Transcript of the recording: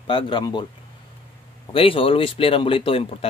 Pag rumble. Okay, so always play rumble ito, importante.